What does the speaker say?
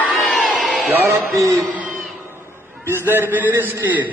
Ya Rabbi, bizler biliriz ki.